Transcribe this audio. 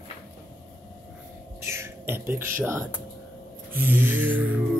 Epic shot.